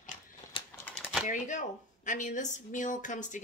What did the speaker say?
There you go. I mean, this meal comes together.